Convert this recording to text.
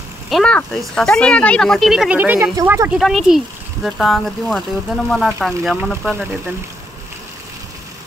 ए माँ, तो इसका सही रेत लिकड़े। जब वहाँ छोटी टोनी थी। जो टांग दूँ तो यो दिन मना टांग्या मन्नै पहले दिन।